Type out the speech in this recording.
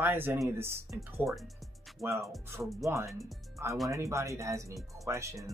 Why is any of this important? Well, for one, I want anybody that has any questions.